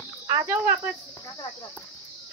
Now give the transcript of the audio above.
आ जाओ वापस।